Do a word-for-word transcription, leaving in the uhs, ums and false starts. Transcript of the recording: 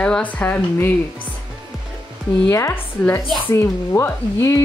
Show us her moves. Yes, let's yes. see what you